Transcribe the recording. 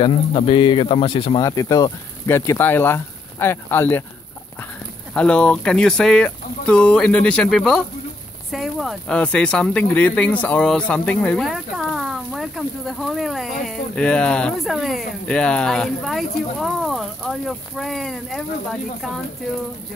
Tapi kita masih semangat. Itu guide kita Ayla. Alia. Halo, can you say to Indonesian people? Say what? Say something, greetings or something maybe? Welcome, welcome to the Holy Land, Jerusalem. I invite you all, all your friends and everybody come to.